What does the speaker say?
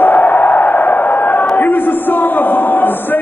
Here is a song of the same.